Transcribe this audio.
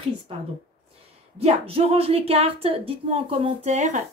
Pardon. Bien, je range les cartes. Dites-moi en commentaire.